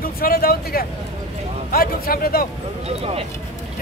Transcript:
সরে দাও থেকে, ডুব সামনে দাও।